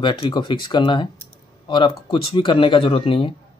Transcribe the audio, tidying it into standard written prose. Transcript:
Battery को fix करना है और आपको कुछ भी करने का ज़रूरत नहीं है।